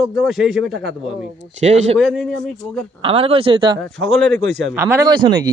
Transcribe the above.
লোক দেবো সেই হিসেবে টাকা দেবো আমি। সেই হিসেবে কইয়া নিইনি আমি ওকে। আমার কইছে এটা? হ্যাঁ, সকলেরই কইছি আমি। আমারে কইছো নাকি?